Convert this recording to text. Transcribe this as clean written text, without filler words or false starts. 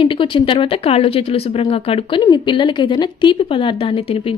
ఇంటికి వచ్చిన తర్వాత కాళ్ళు చేతులు శుభ్రంగా కడుక్కొని మీ పిల్లలకి ఏదైనా తీపి పదార్థాన్ని తినిపించండి.